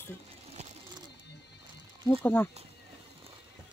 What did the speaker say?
Ну-ка на.